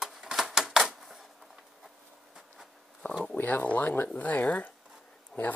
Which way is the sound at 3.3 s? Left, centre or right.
Left.